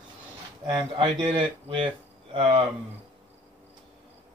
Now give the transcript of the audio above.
And I did it with